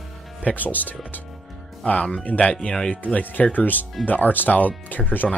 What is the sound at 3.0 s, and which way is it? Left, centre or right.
Speech, left.